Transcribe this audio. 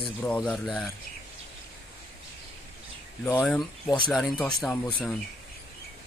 Birodarlar. Iloyim boshlaring toshdan bo'lsin.